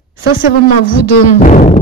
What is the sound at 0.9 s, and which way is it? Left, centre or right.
Speech, left.